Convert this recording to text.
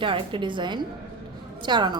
এটা আরেকটা ডিজাইন, 4 আনা।